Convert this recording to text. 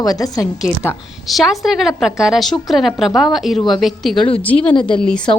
ಸಂಕೇತ. ಶಾಸ್ತ್ರಗಳ ಪ್ರಕಾರ ಶುಕ್ರನ ಪ್ರಭಾವ ಇರುವ ವ್ಯಕ್ತಿಗಳು ಜೀವನದಲ್ಲಿ.